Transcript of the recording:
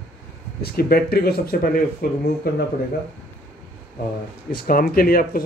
इसकी बैटरी को सबसे पहले उसको रिमूव करना पड़ेगा और इस काम के लिए आपको।